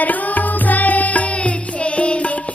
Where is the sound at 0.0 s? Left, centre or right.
Left.